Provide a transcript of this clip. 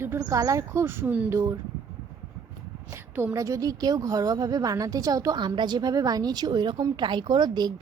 দুটোর কালার খুব সুন্দর। তোমরা যদি কেউ ঘরোয়াভাবে বানাতে চাও তো আমরা যেভাবে বানিয়েছি ওই রকম ট্রাই করো, দেখবে।